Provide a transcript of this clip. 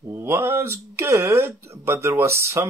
Was good, but there was some